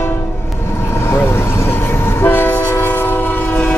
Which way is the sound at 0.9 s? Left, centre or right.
Left.